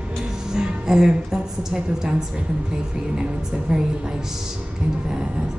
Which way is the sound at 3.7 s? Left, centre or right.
Centre.